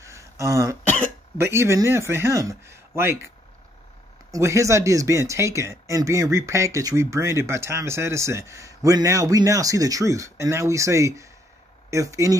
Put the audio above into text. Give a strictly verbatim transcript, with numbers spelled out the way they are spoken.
Um, but even then, for him, like, with his ideas being taken and being repackaged, rebranded by Thomas Edison, we're now, we now see the truth. And now we say, if any